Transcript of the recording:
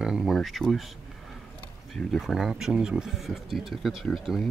Winner's choice. A few different options with 50 tickets. Here's the name.